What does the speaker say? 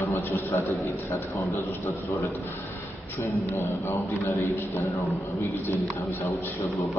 საინფორმაციო სტრატეგიით, რა თქმა უნდა, ზუსტად სწორედ ჩვენ გამომდინარე იქიდან, რომ ვიგრძენით ამის აუცილებლობა.